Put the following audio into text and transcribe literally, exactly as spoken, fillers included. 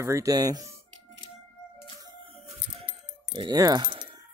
Everything. Yeah.